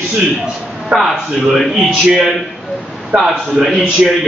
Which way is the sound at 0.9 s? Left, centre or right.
Right.